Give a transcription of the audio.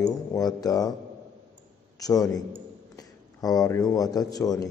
You واتە چۆنی. How are you واتە چۆنی.